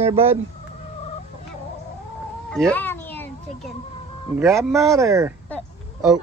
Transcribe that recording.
There, bud? Yep. Yep. Chicken. Grab 'em out of there. Oh.